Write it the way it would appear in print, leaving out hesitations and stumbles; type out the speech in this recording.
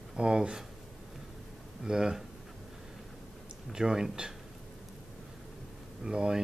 Of the joint line.